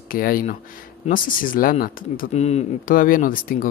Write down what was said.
Que hay, ¿no? No sé si es lana, todavía no distingo.